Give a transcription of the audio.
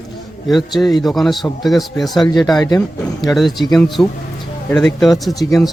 এ হচ্ছে এই দোকানের সব থেকে স্পেশাল যেটা আইটেম, যেটা হচ্ছে চিকেন স্যুপ। এটা দেখতে পাচ্ছ চিকেন।